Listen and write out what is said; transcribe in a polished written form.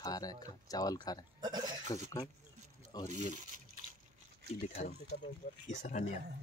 खा रहा है, चावल खा रहा है सुखा सुखा। और ये दिखा रहा हूँ, ये सरानिया।